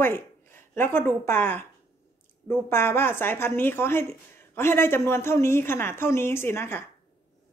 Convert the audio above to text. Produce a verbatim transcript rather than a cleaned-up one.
แล้วก็ดูปลา ดูปลาว่าสายพันธุ์นี้เขาให้เขาให้ได้จำนวนเท่านี้ขนาดเท่านี้สินะคะ